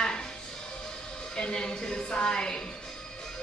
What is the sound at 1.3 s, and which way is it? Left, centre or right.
A woman's voice, centre.